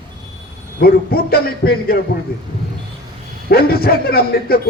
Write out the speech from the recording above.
ஒரு கூட்டமைப்பு என்கிற பொழுது ஒன்று சேர்ந்து நாம் நிற்க.